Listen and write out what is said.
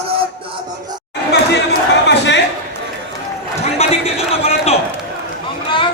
ডান পাশে এবং বাঁ পাশে সাংবাদিকদের জন্য বরাদ্দ। আমরা।